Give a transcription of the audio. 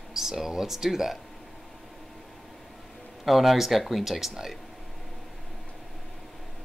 So let's do that. Oh, now he's got queen takes knight.